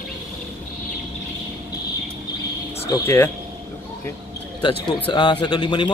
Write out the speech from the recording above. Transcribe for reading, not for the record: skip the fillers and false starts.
Okey ya. Okey. Tak cukup 155.